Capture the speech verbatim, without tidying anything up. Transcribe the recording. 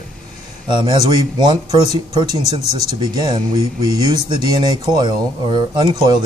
Um, as we want protein, protein synthesis to begin, we, we use the D N A coil or uncoil the